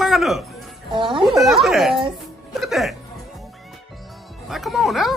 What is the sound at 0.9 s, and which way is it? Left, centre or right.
Speech, centre.